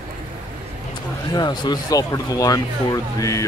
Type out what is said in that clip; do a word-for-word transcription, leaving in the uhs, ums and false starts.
Yeah, so this is all part of the line for the